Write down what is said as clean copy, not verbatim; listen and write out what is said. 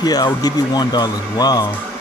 Here, I'll give you $1. Wow.